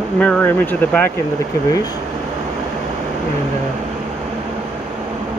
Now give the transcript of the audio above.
Mirror image of the back end of the caboose. And